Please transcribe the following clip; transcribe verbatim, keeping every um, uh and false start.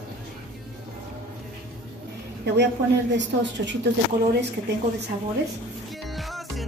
Le voy a poner de estos chochitos de colores que tengo de sabores.